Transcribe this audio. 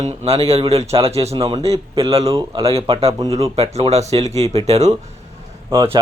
నానిగారి వీడియోలు చాలా చేస్తున్నామండి. పిల్లలు అలాగే పట్టాపుంజులు, పెట్టలు కూడా సేల్కి పెట్టారు.